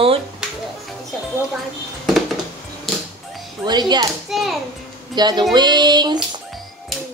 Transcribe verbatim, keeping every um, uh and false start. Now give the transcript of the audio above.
Yes, it's a robot. What do you got? Then You got the wings.